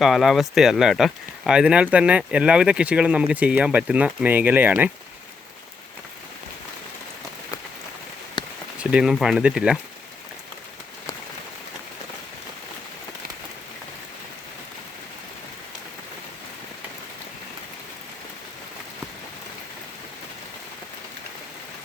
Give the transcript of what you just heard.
കാലാവസ്ഥയല്ല കേട്ടോ. ആയതിനാൽ തന്നെ എല്ലാവിധ കൃഷികളും നമുക്ക് ചെയ്യാൻ പറ്റുന്ന മേഖലയാണ്. ചെടിയൊന്നും പണിതിട്ടില്ല.